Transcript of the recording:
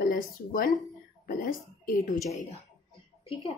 + 1 + 8 हो जाएगा, ठीक है।